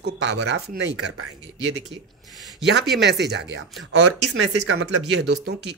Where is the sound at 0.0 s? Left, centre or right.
Right.